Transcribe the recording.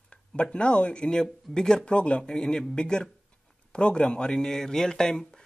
But now in a bigger program or in a real-time